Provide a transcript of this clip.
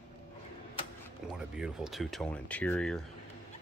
What a beautiful two-tone interior.